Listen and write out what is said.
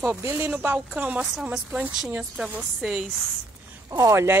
Vou ali no balcão mostrar umas plantinhas pra vocês. Olha,